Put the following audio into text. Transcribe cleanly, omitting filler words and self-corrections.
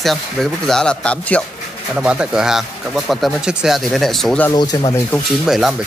Xem với mức giá là 8 triệu. Nó bán tại cửa hàng. Các bác quan tâm đến chiếc xe thì liên hệ số Zalo trên màn hình 0975.